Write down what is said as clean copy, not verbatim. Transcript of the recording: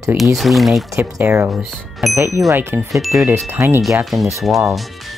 To easily make tipped arrows. I bet you I can fit through this tiny gap in this wall.